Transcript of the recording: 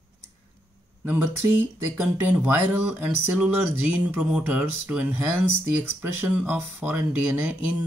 Number 3, they contain viral and cellular gene promoters to enhance the expression of foreign DNA in